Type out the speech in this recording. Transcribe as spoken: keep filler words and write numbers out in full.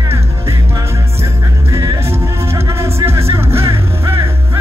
E quando você tá peixe, joga a mãozinha lá em cima, vem, vem, vem.